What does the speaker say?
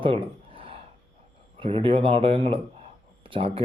Radio നാടകങ്ങൾ, ചാക്യാർ.